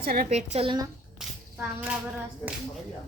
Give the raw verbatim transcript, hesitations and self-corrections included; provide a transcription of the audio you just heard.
ছাড়া পেট চলে না, তা আমরা আবার আসতেছি।